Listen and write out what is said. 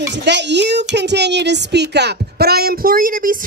That you continue to speak up, but I implore you to be